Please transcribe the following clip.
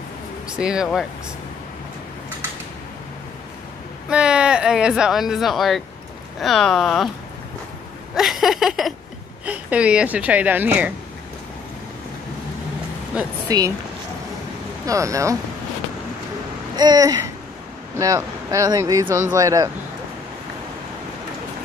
See if it works. I guess that one doesn't work. Aww. Maybe you have to try down here. Let's see. Oh no. No, I don't think these ones light up.